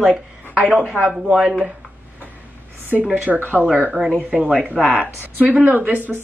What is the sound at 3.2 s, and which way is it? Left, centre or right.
Speech, right.